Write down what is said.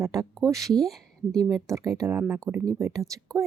কষিয়ে ডিমের তরকারিটা রান্না করে নিব। এটা হচ্ছে।